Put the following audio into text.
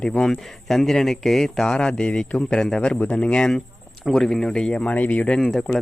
அறிவோம். சந்திரனுக்கு தாராதேவிக்கும் பிறந்தவர் புதனுங்க. குருவினுடைய மனைவியுடன் இந்த